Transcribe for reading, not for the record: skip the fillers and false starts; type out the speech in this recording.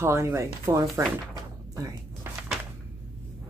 Call anybody. Phone a friend. All right.